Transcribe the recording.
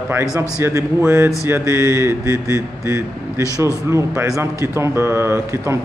Par exemple, s'il y a des brouettes, s'il y a des choses lourdes, par exemple, qui tombent.